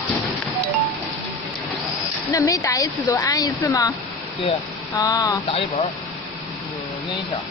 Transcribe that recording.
那每打一次都按一次吗？对。啊。打一包，就按一下。